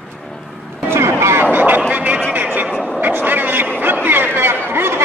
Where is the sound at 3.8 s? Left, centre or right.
Right.